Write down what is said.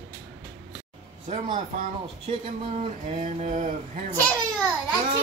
Semifinals, Chicken Moon and Hammer. Chicken Moon.